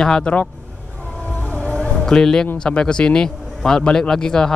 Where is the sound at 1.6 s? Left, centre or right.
Centre.